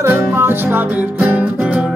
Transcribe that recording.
Yarın başka bir gündür.